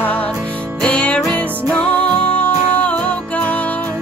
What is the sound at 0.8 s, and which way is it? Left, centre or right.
Music, centre.